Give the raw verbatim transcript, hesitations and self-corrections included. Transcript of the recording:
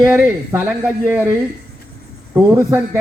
കയ്യേറി സ്ഥലം കയ്യേറി ടൂറിസം.